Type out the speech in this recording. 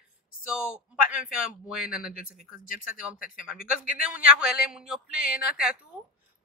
So, m pa t menm fè yon bon 1 an nan job sa, because job sa te ban m tèt fè mal. Because gen de moun y ap rele, moun yo plenyen nan tèt ou.